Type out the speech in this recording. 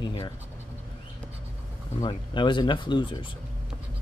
Here. Come on. That was enough losers.